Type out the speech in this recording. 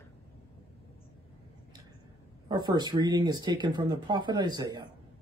Our first reading is taken from the prophet Isaiah.